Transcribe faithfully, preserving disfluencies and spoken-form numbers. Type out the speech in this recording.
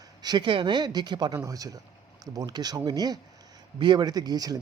সেখানে ডেকে পাঠানো হয়েছিল। বোনকে সঙ্গে নিয়ে বিয়ে বাড়িতে গিয়েছিলেন।